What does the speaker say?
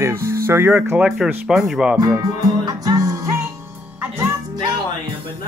So you're a collector of SpongeBob then? Well, now I am, but not.